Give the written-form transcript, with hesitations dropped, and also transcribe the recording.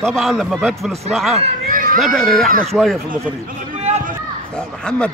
طبعا لما بات في الاستراحة بدا يريحنا شوية في المصاريف. محمد.